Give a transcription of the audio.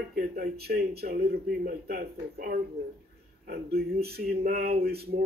I change a little bit my type of artwork. And do you see now it's more